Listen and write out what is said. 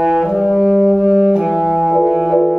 (no speech)